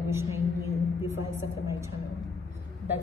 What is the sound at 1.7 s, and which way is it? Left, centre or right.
Speech, centre.